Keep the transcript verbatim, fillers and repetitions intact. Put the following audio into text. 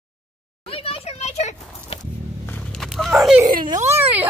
Wait, my turn, my turn. I'm gonna eat an Oreo.